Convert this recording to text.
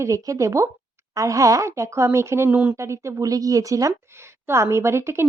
রেখে দেবো। আর হ্যাঁ, দেখো আমি এখানে নুনটা দিতে ভুলে গিয়েছিলাম, তো আমি এবার এটাকে।